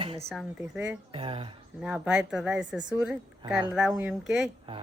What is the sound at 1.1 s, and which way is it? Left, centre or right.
Speech, centre.